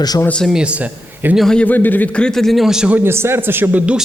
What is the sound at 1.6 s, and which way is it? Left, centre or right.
A man's voice, left.